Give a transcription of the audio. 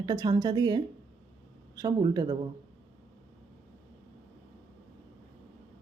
একটা ছাঁচা দিয়ে সব উল্টে দেবো।